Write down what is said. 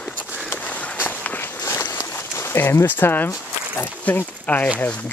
And this time, I think I have